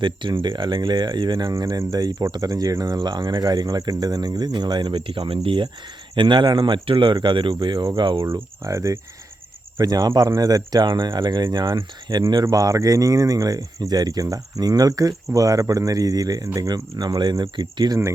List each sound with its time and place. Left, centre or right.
0.0 s speech: right
3.0 s speech: right
6.1 s speech: right
8.2 s cricket: right
9.8 s speech: right
12.5 s speech: right